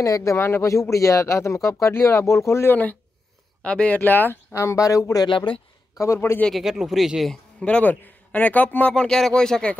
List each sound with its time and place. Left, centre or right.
0.0 s speech: left
2.7 s speech: left
4.0 s speech: left
4.6 s speech: left
5.9 s a man's voice: left
6.5 s speech: centre
7.6 s speech: left
8.9 s speech: centre